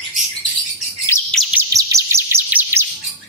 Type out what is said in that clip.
(no speech)